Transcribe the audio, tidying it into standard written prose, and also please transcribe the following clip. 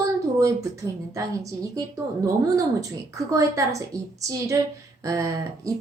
도로에 붙어 있는 땅인지 이게 또 너무너무 중요해. 그거에 따라서 입지를